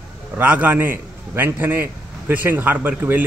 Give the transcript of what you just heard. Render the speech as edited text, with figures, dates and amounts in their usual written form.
రాగానే వెంటనే ఫిషింగ్ హార్బర్కి వెళ్ళి.